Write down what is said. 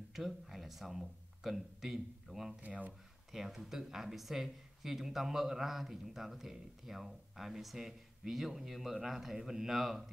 Trước hay là sau mục cần tìm, đúng không? Theo theo thứ tự ABC. Khi chúng ta mở ra thì chúng ta có thể theo ABC. Ví dụ như mở ra thấy vần N.